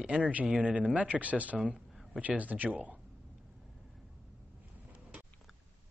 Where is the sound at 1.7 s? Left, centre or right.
Centre.